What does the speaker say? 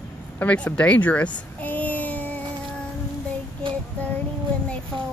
That makes them dangerous. And they get dirty when they fall.